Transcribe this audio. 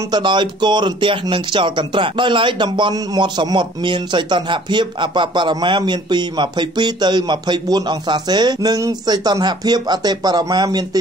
ទៅដោយផ្គររន្ទះនិងខ្យល់កន្ត្រាក់។ ដោយឡែកតំបន់មាត់សមុទ្រមានសីតុណ្ហភាពអប្បបរមាមានពី22ទៅ24អង្សាសេ និងសីតុណ្ហភាពអតិបរមាមាន